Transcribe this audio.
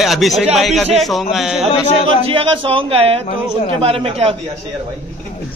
अभिषेक भाई का भी सॉन्ग आया है। अभिषेक और जिया का सॉन्ग आया है, तो उनके बारे में क्या?